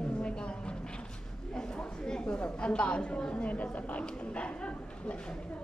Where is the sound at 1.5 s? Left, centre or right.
Centre.